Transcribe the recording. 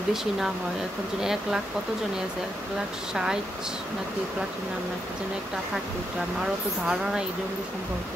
বেশি না হয়। এখন যেন 1 লাখ কত জনে আছে, 1,60,000 নাকি প্লাটিনাম নাকি যেন একটা থাকে, ওটা আমার অত ধারণা নাই এই রঙ সম্পর্কে।